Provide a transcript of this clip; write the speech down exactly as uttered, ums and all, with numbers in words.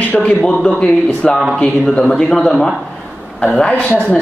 খ্রিস্ট কি, বৌদ্ধ কি, ইসলাম কি, হিন্দু ধর্ম, যে কোনো ধর্ম, রাইচাসনেস।